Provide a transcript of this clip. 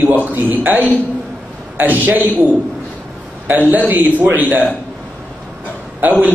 وقته، أي الشيء الذي فعل أو.